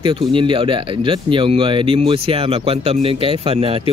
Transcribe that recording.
Tiêu thụ nhiên liệu đấy ạ. Rất nhiều người đi mua xe mà quan tâm đến cái phần tiêu.